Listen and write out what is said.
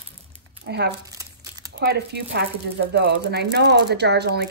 I have quite a few packages of those, and I know the jar's only